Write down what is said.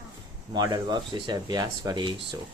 Model verbs વિશે અભ્યાસ કરીશું.